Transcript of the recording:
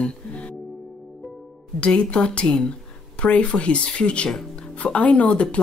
Day 13. Pray for his future. For I know the